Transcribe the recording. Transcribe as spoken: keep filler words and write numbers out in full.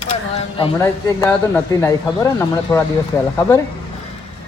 હમણાં એક દાડો તો નથી નાઈ, ખબર હે ને? હમણાં થોડા દિવસ પહેલા, ખબર હે?